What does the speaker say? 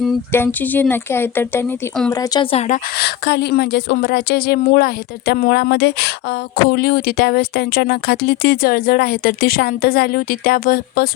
त्यांची जी नखे आहेत तर त्यांनी ती उंबराच्या झाडाखाली म्हणजेच उंबराचे जे मूळ आहे तर त्या मुळामध्ये खोवली होती. त्यावेळेस त्यांच्या नखातली ती जळजळ आहे तर ती शांत झाली होती. त्यापासून.